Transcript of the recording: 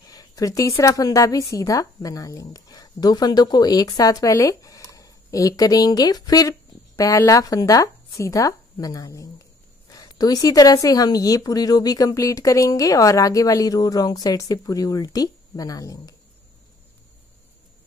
फिर तीसरा फंदा भी सीधा बना लेंगे। दो फंदों को एक साथ पहले एक करेंगे, फिर पहला फंदा सीधा बना लेंगे। तो इसी तरह से हम ये पूरी रो भी कंप्लीट करेंगे और आगे वाली रो रॉन्ग साइड से पूरी उल्टी बना लेंगे।